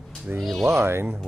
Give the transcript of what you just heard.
The line